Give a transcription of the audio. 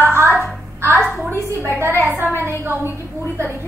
आज थोड़ी सी बेटर है, ऐसा मैं नहीं कहूंगी कि पूरी तरीके।